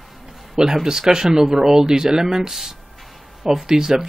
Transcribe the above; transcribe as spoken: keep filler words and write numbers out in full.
We'll have discussion over all these elements of these.